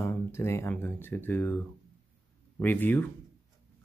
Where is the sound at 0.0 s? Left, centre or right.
Centre.